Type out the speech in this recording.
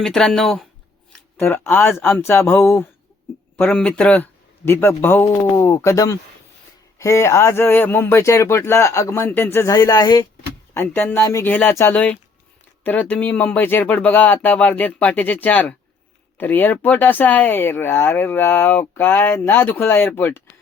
मित्रांनो, तर आज आमचा भाऊ परममित्र दीपक भाऊ कदम हे आज मुंबईच्या एअरपोर्टला आगमन त्यांचं झालेलं आहे आणि त्यांना आम्ही घ्यायला चालू आहे. तर तुम्ही मुंबईचे एअरपोर्ट बघा, आता वाजलेत पहाटेचे 4. तर एअरपोर्ट असं आहे, अरे राव, काय ना दुखला एअरपोर्ट.